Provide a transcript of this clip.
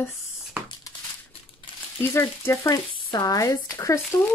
These are different sized crystals.